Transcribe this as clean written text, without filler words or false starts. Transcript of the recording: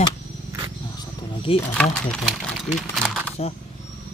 Nah, satu lagi ada regulator api yang bisa.